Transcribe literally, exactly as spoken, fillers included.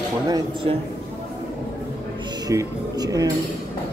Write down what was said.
Legge și gem.